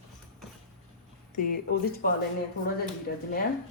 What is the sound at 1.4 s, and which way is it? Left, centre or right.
Speech, left.